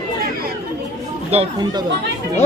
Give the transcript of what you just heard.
দাও ফোনটা দাও।